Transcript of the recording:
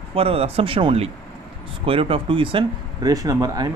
For our assumption only, square root of 2 is an rational number. I am